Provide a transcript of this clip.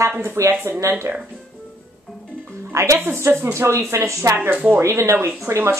Happens if we exit and enter? I guess it's just until you finish chapter 4, even though we've pretty much